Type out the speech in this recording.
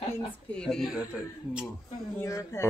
Thanks, Petey. Happy birthday. You're a